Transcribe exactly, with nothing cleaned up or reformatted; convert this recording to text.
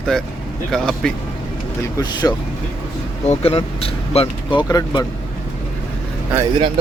കാപ്പി ദിൽകുഷോ coconut bun coconut bun. ആ, ഇത് രണ്ട്.